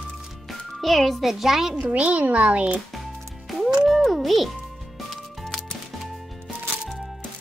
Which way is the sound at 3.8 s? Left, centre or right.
Centre.